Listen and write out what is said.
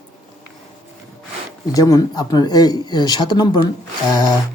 যেমন আপনার এই 7 নম্বর।